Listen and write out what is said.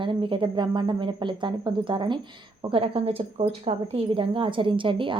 మీకైతే బ్రహ్మాండమైన ఫలితాన్ని పొందుతారని ఒక రకంగా చెప్పుకోవచ్చు. కాబట్టి ఈ విధంగా ఆచరించండి.